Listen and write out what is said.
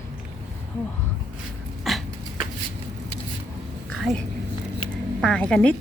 โอ้ ใคร ตายกันนิด